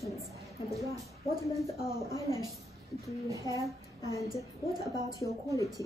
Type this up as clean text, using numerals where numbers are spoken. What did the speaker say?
Number one, what length of eyelash do you have, and what about your quality?